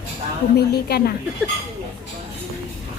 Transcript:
Pumili ka na.